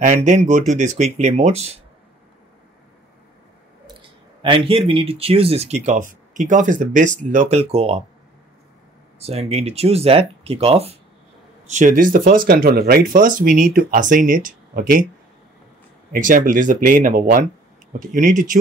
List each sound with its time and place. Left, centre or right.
0.0 s speech: right
4.4 s speech: right
9.2 s speech: right
16.1 s speech: right